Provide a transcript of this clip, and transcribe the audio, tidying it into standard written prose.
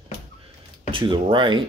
To the right,